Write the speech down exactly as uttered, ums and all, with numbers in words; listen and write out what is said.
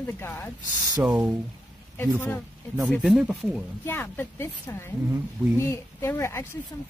The gods. So beautiful. It's one of- it's just- Now, we've been there before. Yeah, but this time Mm-hmm. We, we there were actually some.